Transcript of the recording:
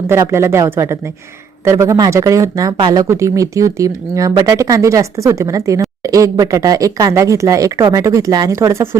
तर आपल्याला द्यावंच वाटत नाही. तर बघा, माझ्याकडे होत ना पालक होती, मेथी होती, बटाटे कांदे जास्तच होते म्हणा ते ना. एक बटाटा, एक कांदा घेतला, एक टोमॅटो घेतला आणि थोडासा फुल.